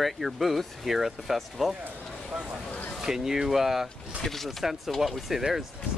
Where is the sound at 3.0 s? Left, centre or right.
Centre.